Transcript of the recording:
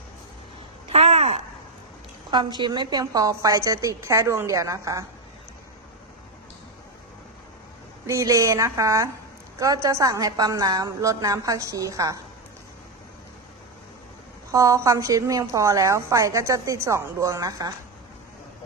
ถ้า ความชื้นไม่เพียงพอไฟจะติดแค่ดวงเดียวนะคะ รีเลย์นะคะ ก็จะสั่งให้ปั๊มน้ำรดน้ำผักชีค่ะ พอความชื้นเพียงพอแล้วไฟก็จะติดสองดวงนะคะ